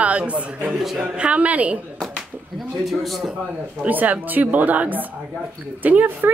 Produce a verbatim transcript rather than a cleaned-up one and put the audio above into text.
How many? I got my two still. You still have two bulldogs? Didn't you have three?